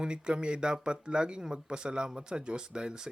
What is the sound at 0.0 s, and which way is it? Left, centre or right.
Speech, right.